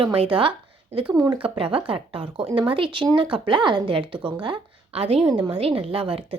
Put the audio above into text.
மைதா, இதுக்கு 3 கப் ரவை கரெக்டாக இருக்கும். இந்த மாதிரி சின்ன கப்பில் அளந்து எடுத்துக்கோங்க. அதையும் இந்த மாதிரி நல்லா வறுத்து.